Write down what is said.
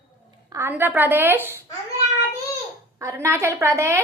Andhra Pradesh. Amaravati. Arunachal Pradesh.